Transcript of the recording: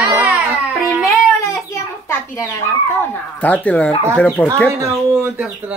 Primero le decíamos Tati la lagartona. Tati la lagartona, ¿pero por qué? Ay, no, te